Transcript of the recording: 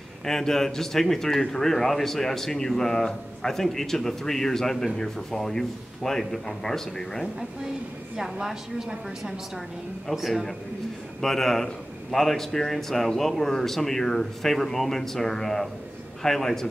And just take me through your career. Obviously, I've seen you, I think each of the 3 years I've been here for fall, you've played on varsity, right? I played, yeah, last year was my first time starting. Okay, yeah. But a lot of experience. What were some of your favorite moments or highlights of